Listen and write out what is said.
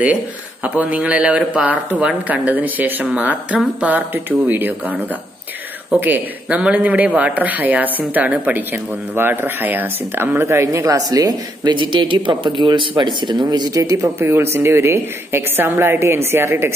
അപ്പോൾ നിങ്ങളെല്ലാവരും പാർട്ട് 1 കണ്ടതിന് ശേഷം മാത്രം പാർട്ട് 2 വീഡിയോ കാണുക. ഓക്കെ, നമ്മളിന്നിവിടെ വാട്ടർ ഹയാസിന്ത് ആണ് പഠിക്കാൻ പോകുന്നത്. വാട്ടർ ഹയാസിന്ത് നമ്മൾ കഴിഞ്ഞ ക്ലാസ്സിൽ വെജിറ്റേറ്റീവ് പ്രൊപ്പഗ്യൂൾസ് പഠിച്ചിരുന്നു. വെജിറ്റേറ്റീവ് പ്രൊപ്പഗ്യൂൾസിന്റെ ഒരു എക്സാമ്പിൾ ആയിട്ട് NCERT.